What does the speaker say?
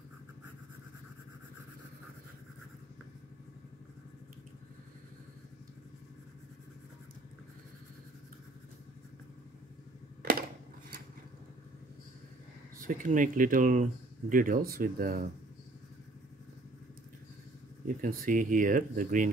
So you can make little diddles with the, you can see here the green.